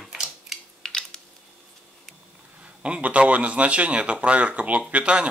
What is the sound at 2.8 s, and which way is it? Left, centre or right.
Speech, right.